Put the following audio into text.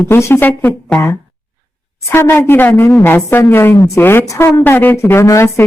시작했다. 사막이라는 낯선 여행지에 처음 발을 들여놓았을